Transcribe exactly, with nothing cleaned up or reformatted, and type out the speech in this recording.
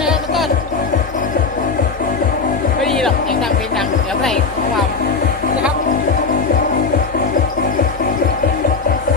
ต้น ไม่ดีหรอกเสียงดังเพลงดังเดี๋ยวใส่ความ นะครับ